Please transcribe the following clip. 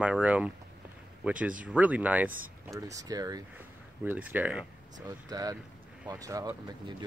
My room, which is really nice. Really scary. Really scary. Yeah. So, Dad, watch out. I'm making you do.